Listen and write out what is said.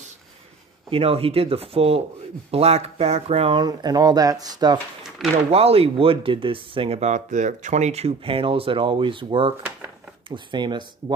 You know, he did the full black background and all that stuff. You know, Wally Wood did this thing about the 22 panels that always work. It was famous.